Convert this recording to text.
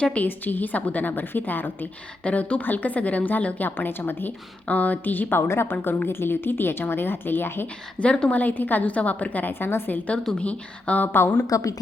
टेस्टची ही साबुदाणा बर्फी तयार होते. तर तूप हलकंसं गरम झालं की आपण याच्यामध्ये ती जी पावडर आपण करून घेतलेली होती ती याच्यामध्ये घातलेली आहे. जर तुम्हाला इथे काजूचा वापर करायचा नसेल तर तुम्ही 0.75 कप इथे.